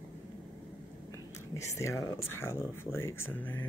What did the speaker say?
You see all those hollow flakes in there.